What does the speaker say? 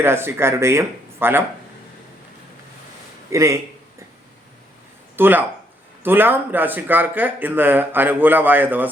രാശിക്കാരുടെയും ഫലം. ഇനി തുലാം രാശിക്കാർക്ക് ഇന്ന് അനുകൂലമായ ദിവസം.